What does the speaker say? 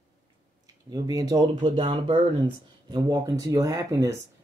You're being told to put down the burdens and walk into your happiness.